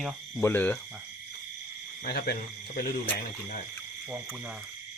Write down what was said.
บ่เหลือ ไม่ถ้าเป็นฤดูแล้งนะกินได้ ฟองคูนา